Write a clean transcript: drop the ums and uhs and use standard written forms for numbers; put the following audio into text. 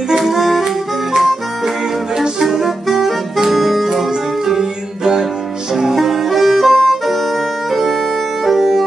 (no speech)